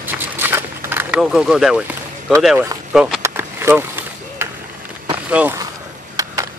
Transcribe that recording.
Go, go, go that way. Go that way. Go. Go. Go.